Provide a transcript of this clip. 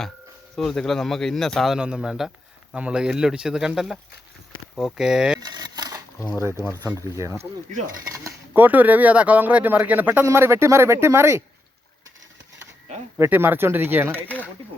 സുഹൃത്തുക്കളെ, നമുക്ക് ഇന്ന സാധനമൊന്നും വേണ്ട. നമ്മൾ എല്ലൊടിച്ചത് കണ്ടല്ലോ. Okay, concrete മറിച്ചോണ്ടിരിക്കുകയാണ്. കോട്ടൂർ രവി അതാ കോൺക്രീറ്റ് മറിക്കുകയാണ്. പെട്ടെന്ന് മാറി, വെട്ടി മാറി, വെട്ടി മാറി, വെട്ടി മറിച്ചോണ്ടിരിക്കുകയാണ്.